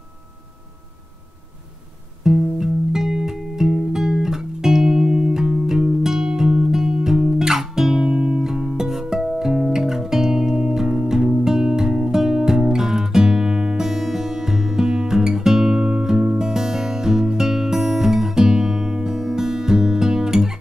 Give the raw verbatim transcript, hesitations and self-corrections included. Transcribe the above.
(no speech)